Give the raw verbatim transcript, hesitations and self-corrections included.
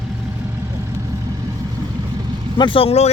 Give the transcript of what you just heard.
มันส่งโล